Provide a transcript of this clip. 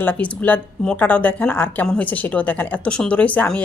পিসগুলা মোটাটাও দেখেন আর কেমন হয়েছে সেটাও দেখেন, এত সুন্দর হয়েছে। আমি